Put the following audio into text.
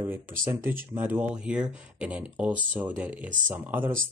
Percentage Madwell here, and then also there is some other